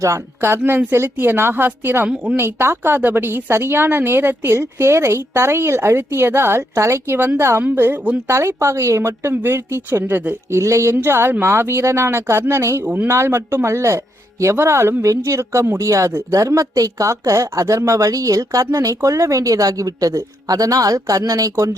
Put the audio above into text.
கர்ணன் செலுத்திய நாகாஸ்திரம் உன்னை தாக்காதபடி சரியான நேரத்தில் தேரை தரையில் அழுத்தியதால் தலைக்கு வந்த அம்பு உன் தலைப்பாகையை மட்டும் வீழ்த்தி சென்றது. இல்லையென்றால் மாவீரனான கர்ணனை உன்னால் மட்டுமல்ல எவராலும் வென்றிருக்க முடியாது. தர்மத்தை காக்க அதர்ம வழியில் கர்ணனை கொல்ல வேண்டியதாகிவிட்டது. அதனால் கர்ணனை கொன்ற